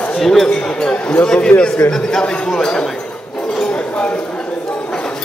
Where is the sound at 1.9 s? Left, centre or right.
Centre.